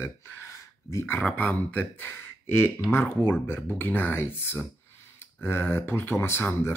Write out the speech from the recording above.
Di Arrapante, e Mark Wahlberg, Boogie Nights, Paul Thomas Anderson.